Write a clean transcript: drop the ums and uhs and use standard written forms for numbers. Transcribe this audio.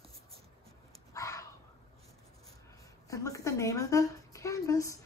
Wow. And look at the name of the canvas.